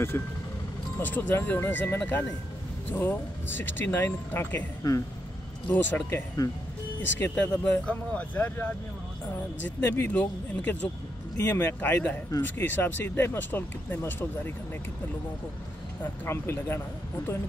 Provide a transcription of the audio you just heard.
Muster roll जारी होने से मैंने कहा नहीं, जो 69 टाँके हैं, 2 सड़कें हैं, इसके तहत अब जितने भी लोग इनके जो नियम है, कायदा है, उसके हिसाब से इतने मस्टरोल, कितने मस्टरोल जारी करने, कितने लोगों को काम पे लगाना, वो तो।